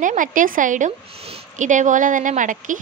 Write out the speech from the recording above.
മറ്റേ സൈഡും ഇതേപോലെ തന്നെ മടക്കി.